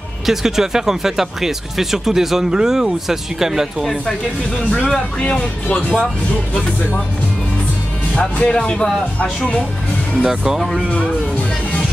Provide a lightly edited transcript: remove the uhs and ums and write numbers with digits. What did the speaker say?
Qu'est-ce que tu vas faire comme fête après? Est-ce que tu fais surtout des zones bleues ou ça suit quand même la tournée? Quelques zones bleues, après on... 3 jours, 3. Après là on va à Chaumont. D'accord. Dans le...